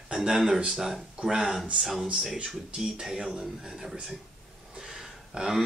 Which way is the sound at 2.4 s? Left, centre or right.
Centre.